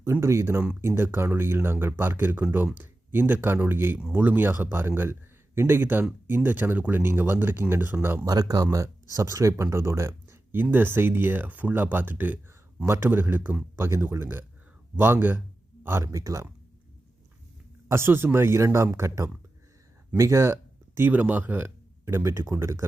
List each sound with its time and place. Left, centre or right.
0.0 s speech: right
8.2 s speech: right
17.8 s speech: right
21.1 s speech: right
22.0 s speech: right